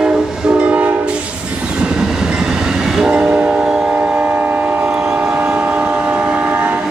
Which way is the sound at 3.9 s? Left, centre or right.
Right.